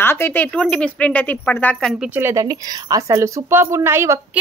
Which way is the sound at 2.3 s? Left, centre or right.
Right.